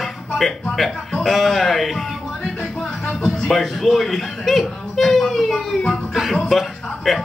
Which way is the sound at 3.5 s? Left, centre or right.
Centre.